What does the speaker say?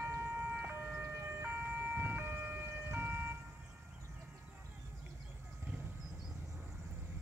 (no speech)